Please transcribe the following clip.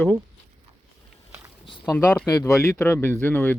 Стандартний 2 літра бензиновий.